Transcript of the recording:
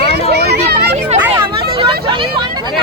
আমাদের।